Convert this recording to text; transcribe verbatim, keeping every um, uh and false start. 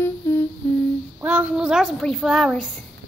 Well, those are some pretty flowers.